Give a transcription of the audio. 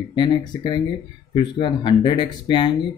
10x करेंगे, फिर उसके बाद 100x पे आएंगे।